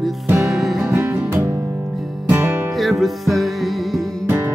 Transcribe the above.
Anything, everything.